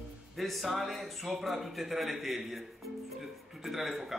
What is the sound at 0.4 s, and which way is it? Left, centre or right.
Speech, centre.